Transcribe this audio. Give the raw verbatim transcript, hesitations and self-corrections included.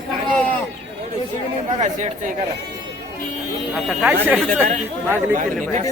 बघा, शेटचं करा. आता काय शेटचं? मागणी केली पाहिजे.